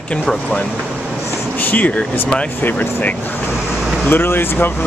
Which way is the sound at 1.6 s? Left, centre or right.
Left.